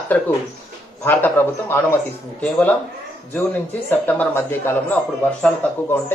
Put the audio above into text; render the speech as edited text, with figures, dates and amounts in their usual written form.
యాత్రకు భారత ప్రభుత్వం అనుమతిస్తుంది. కేవలం జూన్ నుంచి సెప్టెంబర్ మధ్య కాలంలో, అప్పుడు వర్షాలు తక్కువగా ఉంటాయి.